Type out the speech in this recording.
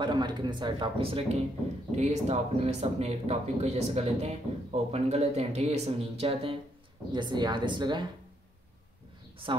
पर हमारे कितने सारे टॉपिक्स रखे हैं, ठीक है। तो अपने में से अपने एक टॉपिक को जैसे कर लेते हैं, ओपन कर लेते हैं, ठीक है। इसमें नीचे आते हैं, जैसे यहाँ जैसे लगा है।